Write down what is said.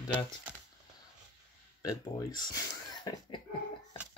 That bad boys.